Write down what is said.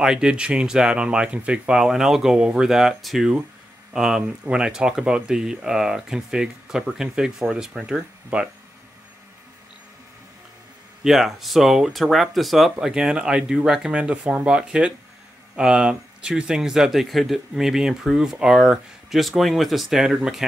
I did change that on my config file, and I'll go over that too when I talk about the config, Klipper config for this printer. But yeah, so to wrap this up, again, I do recommend a Formbot kit. Two things that they could maybe improve are just going with a standard